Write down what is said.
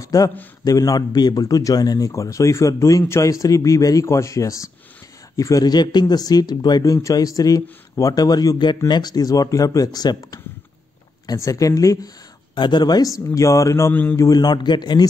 They will not be able to join any college. So if you are doing choice 3, be very cautious. If you are rejecting the seat by doing choice 3, whatever you get next is what you have to accept. And secondly, otherwise you will not get any